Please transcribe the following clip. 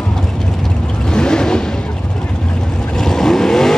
(no speech)